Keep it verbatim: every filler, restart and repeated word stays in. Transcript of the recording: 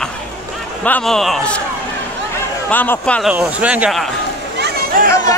Vamos. Vamos, palos, venga.